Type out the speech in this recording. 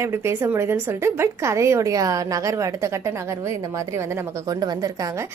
இப்படி பேச முடியுதுன்னு சொல்லிட்டு. பட் கதையோடைய நகர்வு, அடுத்த கட்ட நகர்வு இந்த மாதிரி வந்து நமக்கு கொண்டு வந்திருக்காங்க.